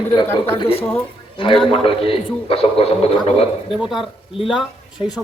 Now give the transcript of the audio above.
কারুকার্য সহ অন্যান্য কিছু অসংখ্য অসংখ্য ধন্যবাদ। দেবতার লীলা সেই সব।